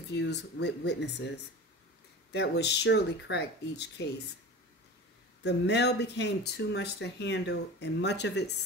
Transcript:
Interviews with witnesses that would surely crack each case. The mail became too much to handle, and much of it